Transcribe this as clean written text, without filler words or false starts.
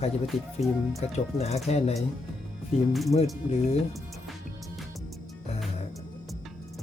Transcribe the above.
ใครจะไปติดฟิล์มกระจกหนาแค่ไหน ฟิล์มมืดหรือ